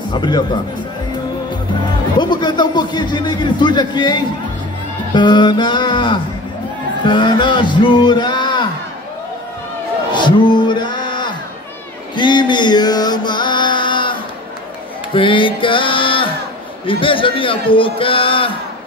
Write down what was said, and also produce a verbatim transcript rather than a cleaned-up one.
A brilhantar. Vamos cantar um pouquinho de negritude aqui, hein? Tana, Tana, jura, jura que me ama. Vem cá e beija minha boca.